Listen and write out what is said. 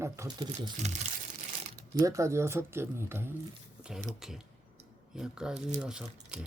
하나 더 드리겠습니다. 얘까지 6개입니다. 자, 이렇게 얘까지 6개.